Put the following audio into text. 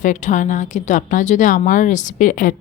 হয় না, কিন্তু আপনারা যদি আমার রেসিপির